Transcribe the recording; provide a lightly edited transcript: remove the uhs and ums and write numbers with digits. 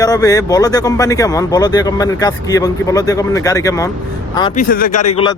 আরবে বলদিয়া কোম্পানি কেমন, বলদিয়া কোম্পানির কাজ কি এবং কি বলদিয়া কোম্পানির গাড়ি কেমন। আমার পিছে যে গাড়িগুলো।